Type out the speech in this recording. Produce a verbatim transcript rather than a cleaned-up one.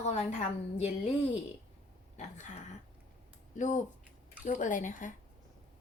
กำลังทำเยลลี่ นะคะ รูปรูปอะไรนะคะ